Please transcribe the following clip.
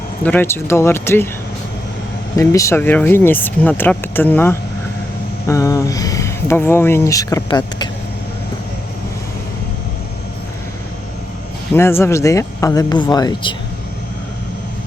До речі, в Dollar Tree найбільша вірогідність натрапити на бавовняні шкарпетки. Не завжди, але бувають.